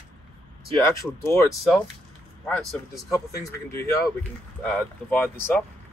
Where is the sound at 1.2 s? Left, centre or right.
Centre.